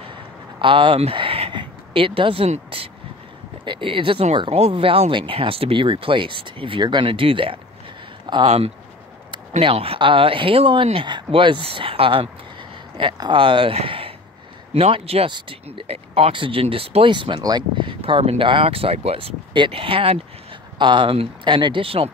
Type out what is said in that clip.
It doesn't work. All the valving has to be replaced if you're going to do that. Now, Halon was not just oxygen displacement like carbon dioxide was. It had an additional